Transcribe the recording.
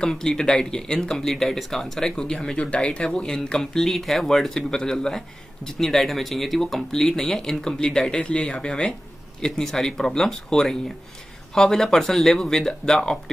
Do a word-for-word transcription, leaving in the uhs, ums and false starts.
Complete diet के। Incomplete diet इसका answer है, क्योंकि हमें जो डाइट है वो इनकम्प्लीट है, वर्ड से भी पता चल रहा है, जितनी डाइट हमें चाहिए थी वो कंप्लीट नहीं है, इनकम्प्लीट डाइट है, इसलिए यहाँ पे हमें इतनी सारी प्रॉब्लम्स हो रही हैं। How will a person live with the?